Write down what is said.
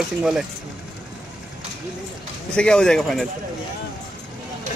सिंह वाले, इसे क्या हो जाएगा फाइनल?